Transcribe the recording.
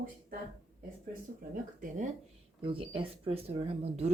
싶다. 에스프레소 그러면 그때는 여기 에스프레소를 한번 누르.